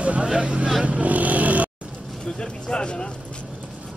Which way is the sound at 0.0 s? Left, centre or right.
Right.